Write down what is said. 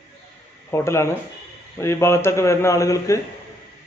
ഹോട്ടലാണ്. ഈ ഭാഗത്തൊക്കെ വരുന്ന ആളുകൾക്ക്.